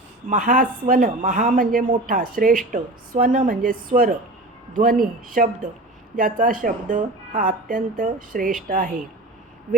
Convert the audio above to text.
महास्वन, महा म्हणजे मोठा, श्रेष्ठ, स्वन म्हणजे स्वर, ध्वनी, शब्द, ज्याचा शब्द हा अत्यंत श्रेष्ठ आहे.